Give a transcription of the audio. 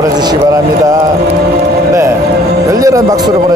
보내주시기 바랍니다. 네, 열렬한 박수를 보내.